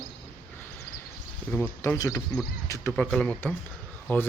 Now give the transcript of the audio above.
ఇది మొత్తం చుట్టుపక్కల మొత్తం హౌస్.